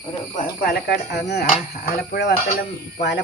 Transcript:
ഒരു പാലക്കാട് അങ്ങ് ആലപ്പുഴ ഭാഗത്തെല്ലാം.